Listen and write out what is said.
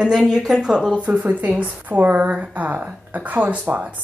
And then you can put little foo-foo things for color spots.